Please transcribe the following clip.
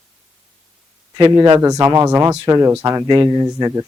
Tebliğlerde zaman zaman söylüyoruz. Hani deliliniz nedir?